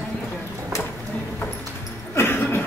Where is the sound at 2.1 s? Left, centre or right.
Left.